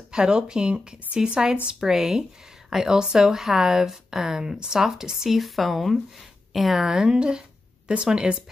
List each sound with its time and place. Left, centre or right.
0.1 s speech: right
5.4 s speech: centre; by 8.4 s right